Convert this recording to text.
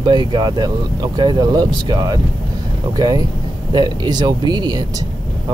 Obey God, that, okay, that loves God, okay, that is obedient.